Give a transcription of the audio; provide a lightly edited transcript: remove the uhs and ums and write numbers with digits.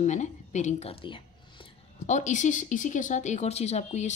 मैंने पेयरिंग कर दिया। और इसी के साथ एक और चीज़ आपको ये।